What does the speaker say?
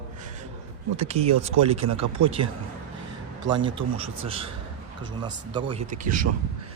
Ну, такі є от сколіки на капоті. В плані тому, що це ж, кажу, у нас дороги такі, що.